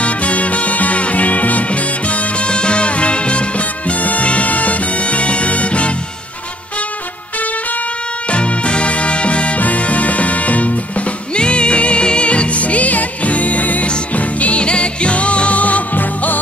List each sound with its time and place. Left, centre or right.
0.0 s music: left
8.3 s music: left
11.3 s music: left